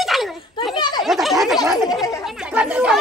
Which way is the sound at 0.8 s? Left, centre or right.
Centre.